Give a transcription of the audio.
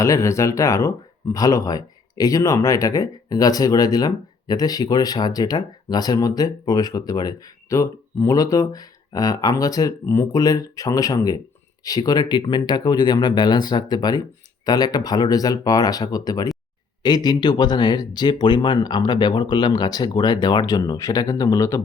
তাহলে রেজাল্টটা আরও ভালো হয়। এই জন্য আমরা এটাকে গাছের গোড়ায় দিলাম, যাতে শিকড়ের সাহায্যে এটা গাছের মধ্যে প্রবেশ করতে পারে। তো মূলত আম গাছের মুকুলের সঙ্গে সঙ্গে শিকড়ের ট্রিটমেন্টটাকেও যদি আমরা ব্যালেন্স রাখতে পারি, তাহলে একটা ভালো রেজাল্ট পাওয়ার আশা করতে পারি। এই তিনটে উপাদানের যে পরিমাণ আমরা ব্যবহার করলাম গাছের গোড়ায় দেওয়ার জন্য, সেটা কিন্তু মূলত।